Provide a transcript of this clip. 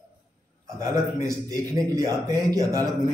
अदालत में देखने के लिए आते हैं कि अदालत में।